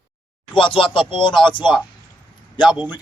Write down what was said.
वाचवा, तपोवन वाचवा या भूमिका.